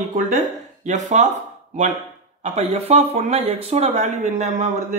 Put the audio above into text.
Equal to f of 1. அப்போ F of ஒன்னா எக்ஸோட வேல்யூ என்னம்மா வருது?